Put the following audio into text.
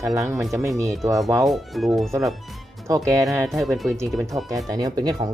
ด้านหลังมันจะไม่มีตัวเว้ารูสำหรับท่อแก๊สนะฮะถ้าเป็นปืนจริงจะเป็นท่อแก๊สแต่อันนี้มันเป็นแค่ของ